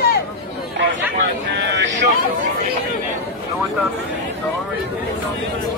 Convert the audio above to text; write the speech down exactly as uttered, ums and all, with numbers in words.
Customer attention, the orange meaning. You know what that means? The orange.